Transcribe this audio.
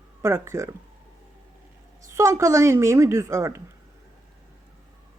Bırakıyorum. Son kalan ilmeğimi düz ördüm.